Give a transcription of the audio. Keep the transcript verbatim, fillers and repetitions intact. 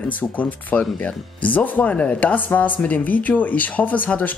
in Zukunft folgen werden. So Freunde, das war's mit dem Video. Ich hoffe, es hat euch